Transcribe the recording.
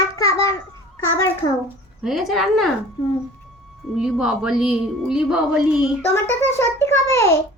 খাবার খাবার খাও। হয়ে গেছে রান্না? হুম। উলি বাবালি, উলি বাবালি। তোমারটা তো সত্যি খাবে।